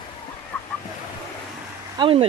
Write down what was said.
Amo.